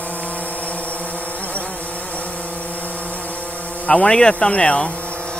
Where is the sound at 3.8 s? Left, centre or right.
Left.